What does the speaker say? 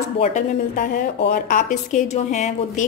Bottle में मिलता है और आप इसके जो हैं वो देख।